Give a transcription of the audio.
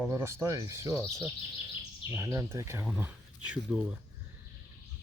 Виростає і все, а це, гляньте, яке воно чудове.